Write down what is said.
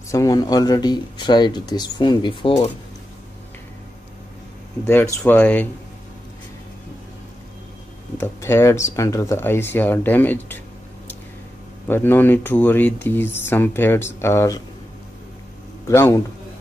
Someone already tried this phone before, that's why the pads under the IC are damaged. But no need to worry, these some pads are ground.